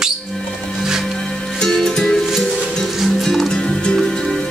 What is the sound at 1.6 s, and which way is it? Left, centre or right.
Music, centre.